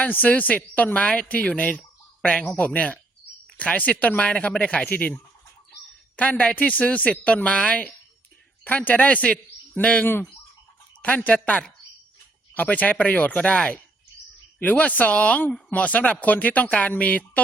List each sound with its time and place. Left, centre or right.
0.0 s speech: left
8.6 s speech: left
12.5 s speech: left